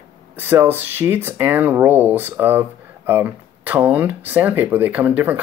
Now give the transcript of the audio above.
Sells sheets and rolls of toned sandpaper. They come in different